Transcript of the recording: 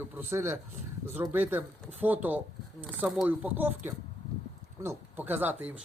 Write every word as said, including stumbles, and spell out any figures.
Просили зробити фото самої упаковки, ну, показати їм.